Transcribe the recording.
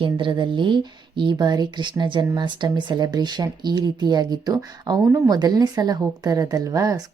ಕೇಂದ್ರದಲ್ಲಿ ಈ ಬಾರಿ ಕೃಷ್ಣ ಜನ್ಮಾಷ್ಟಮಿ ಸೆಲೆಬ್ರೇಷನ್ ಈ ರೀತಿಯಾಗಿತ್ತು. ಅವನು ಮೊದಲನೇ ಸಲ ಹೋಗ್ತಾ ಇರೋದಲ್ವಾ.